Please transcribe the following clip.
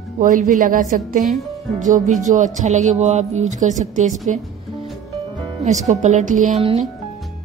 Oil भी लगा सकते हैं, जो भी जो अच्छा लगे वो आप यूज कर सकते हैं इस पर। इसको पलट लिया हमने।